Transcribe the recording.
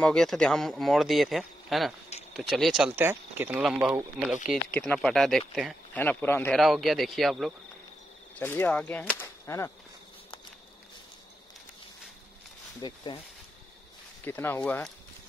हो गया था तो हम मोड़ दिए थे, है ना। तो चलिए चलते हैं, कितना लंबा हो मतलब कि कितना पटा है देखते हैं, है ना। पूरा अंधेरा हो गया, देखिए आप लोग। चलिए आ गए हैं, है ना, देखते हैं कितना हुआ है।